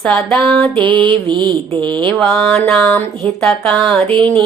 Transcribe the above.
సదా దేవి దేవానాం హితకారిణి.